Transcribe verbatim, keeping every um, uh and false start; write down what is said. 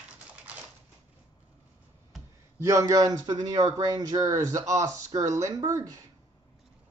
Young Guns for the New York Rangers, Oscar Lindberg.